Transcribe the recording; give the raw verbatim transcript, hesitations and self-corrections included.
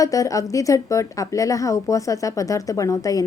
तर अगदी झटपट आपल्याला हा उपवासाचा पदार्थ बनवता येणार.